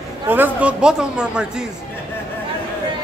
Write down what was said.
Well, that's both of them are Martins.